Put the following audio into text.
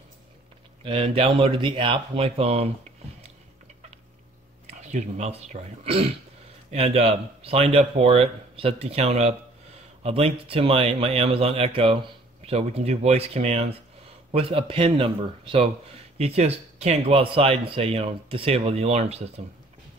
And downloaded the app for my phone. Excuse me, my mouth is dry. And signed up for it, set the account up. I've linked it to my Amazon Echo so we can do voice commands with a PIN number. So you just can't go outside and say, you know, disable the alarm system.